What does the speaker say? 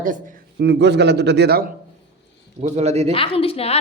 তুমি গোসগলা দুটো দিয়ে দাও, গোসগলা দিয়ে দে। এখন দিস না।